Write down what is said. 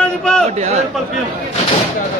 రూపాయలు.